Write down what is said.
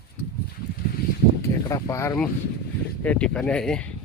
खेकडा फार्म या ठिकाणी आहे.